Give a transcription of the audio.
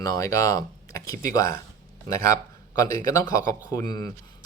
น้อยก็อัดคลิปดีกว่านะครับ ก่อนอื่นก็ต้องขอขอบคุณ